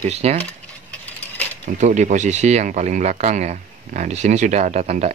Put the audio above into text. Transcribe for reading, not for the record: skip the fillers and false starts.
Fuse-nya untuk di posisi yang paling belakang ya. Nah, di sini sudah ada tanda